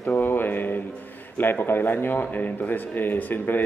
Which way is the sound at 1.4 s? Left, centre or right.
Left.